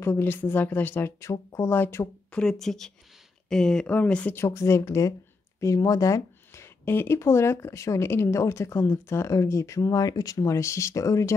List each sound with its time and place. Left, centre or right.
0.0 s speech: left
1.2 s speech: left
1.7 s speech: left
2.3 s speech: centre
3.8 s speech: left
4.4 s a woman's voice: left
5.6 s speech: left